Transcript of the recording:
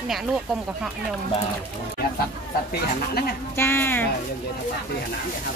អ្នកលក់កុំកុហកខ្ញុំ បាទសត្វពាហនៈហ្នឹងណា ចា យើងនិយាយថាសត្វពាហនៈគេហៅ។